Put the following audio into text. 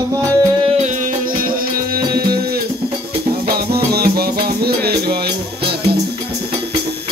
Baba, mama, baba, mele lwa yo.